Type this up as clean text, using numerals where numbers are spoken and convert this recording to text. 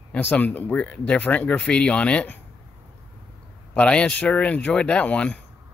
And some weird, different graffiti on it. But I sure enjoyed that one.